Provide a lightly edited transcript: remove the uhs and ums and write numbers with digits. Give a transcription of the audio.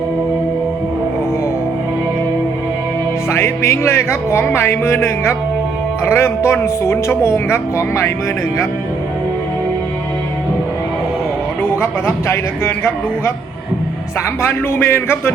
โอ้โห ใสปิ๊งเลยครับของใหม่มือหนึ่งครับ เริ่มต้น0 ชั่วโมงครับของใหม่มือหนึ่งครับ โอ้โหดูครับประทับใจเหลือเกินครับดูครับ 3,000 ลูเมนครับตัว